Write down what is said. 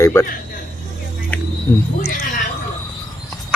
เบิด